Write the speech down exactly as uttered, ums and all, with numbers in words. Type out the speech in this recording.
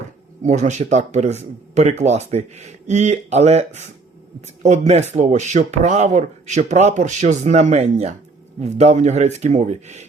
Можна ще так перекласти. І, але одне слово, що правор, що прапор, що знамення в давньогрецькій мові.